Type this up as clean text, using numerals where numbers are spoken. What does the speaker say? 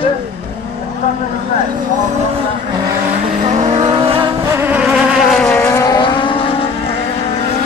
Start nummer 5.